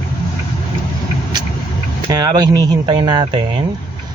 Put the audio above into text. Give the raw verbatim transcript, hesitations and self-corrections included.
Kaya habang hinihintay natin,